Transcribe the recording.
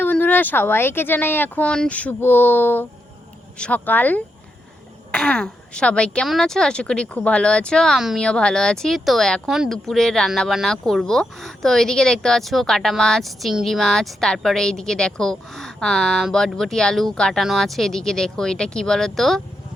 বন্ধুরা, সবাইকে জানাই এখন শুভ সকাল। সবাই কেমন আছো? আশা করি খুব ভালো আছো, আমিও ভালো আছি। তো এখন দুপুরে রান্না বান্না করব। তো এদিকে দেখতে পাচ্ছ কাটা মাছ, চিংড়ি মাছ, তারপরে এইদিকে দেখো বটবটি আলু কাটানো আছে। এদিকে দেখো এটা কি বলো তো?